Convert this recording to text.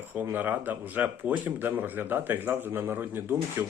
Верховна Рада. Вже потім будемо розглядати, як завжди, на народні думки.